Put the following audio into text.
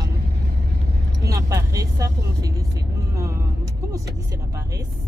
Una pareza, ¿cómo se dice? ¿Cómo se dice la pareza?